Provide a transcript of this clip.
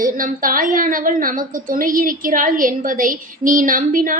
நம் தாயானவள் நமக்கு துணையிருக்கிறாள் என்பதை நீ நம்பினால்.